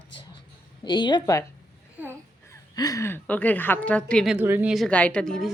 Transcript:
আচ্ছা, এই ব্যাপার। ওকে হাতটা টেনে ধরে নিয়ে এসে গাড়িটা দিয়ে দিয়েছি।